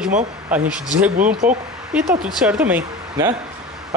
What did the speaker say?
De mão, a gente desregula um pouco e tá tudo certo também, né?